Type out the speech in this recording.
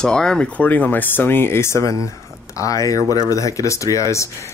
So I am recording on my Sony A7i or whatever the heck it is, 3i's.